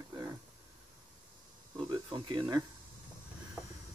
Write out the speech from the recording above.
There. A little bit funky in there.